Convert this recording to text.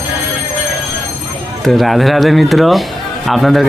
তো রাধে রাধে মিত্র, আপনাদের।